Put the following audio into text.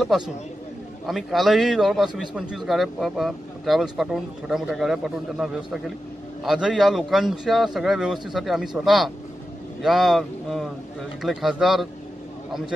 पासून आम्ही कालही जवळपास 20-25 गाड्या ट्रॅव्हल्स पाठवून, छोट्या मोठ्या गाड्या पाठवून त्यांना व्यवस्था केली. आजही या लोकांच्या सगळ्या व्यवस्थेसाठी आम्ही स्वतः या इथले खासदार आमचे.